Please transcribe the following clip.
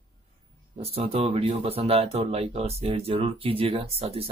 दोस्तों तो वीडियो पसंद आए तो लाइक और शेयर जरूर कीजिएगा। साथ ही साथ।